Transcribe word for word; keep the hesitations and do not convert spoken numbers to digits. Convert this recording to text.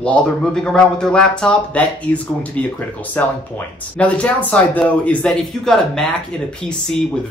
While they're moving around with their laptop, that is going to be a critical selling point. Now the downside though is that if you got a Mac and a P C with